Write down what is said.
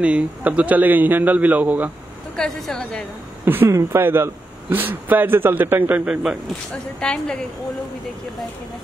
नहीं, तब तो चलेगा ही, हैंडल भी लॉक होगा। तो कैसे चला जाएगा? पैदल, पैर से चलते टंग टंग टंग टंग। अच्छा टाइम लगेगा, वो लोग भी देखिए बैठे।